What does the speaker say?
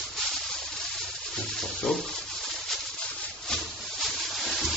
Толчок.